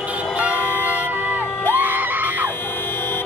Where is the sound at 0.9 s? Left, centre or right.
Right.